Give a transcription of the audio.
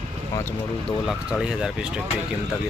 5 model 2,40,000 रुपये इस tractor की कीमत अभी।